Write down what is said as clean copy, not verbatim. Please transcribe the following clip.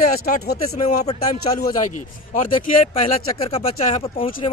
Start होते समय वहाँ पर टाइम चालू हो जाएगी। और देखिए पहला चक्कर का बच्चा यहाँ पर पहुंचने।